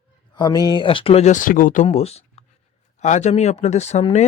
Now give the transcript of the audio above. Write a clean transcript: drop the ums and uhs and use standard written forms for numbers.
আমি অ্যাস্ট্রোলজার শ্রী গৌতম বোস। আজ আমি আপনাদের সামনে